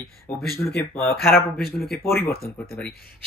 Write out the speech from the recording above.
অভ্যেসগুলোকে, খারাপ অভ্যেসগুলোকে পরিবর্তন করতে পারি।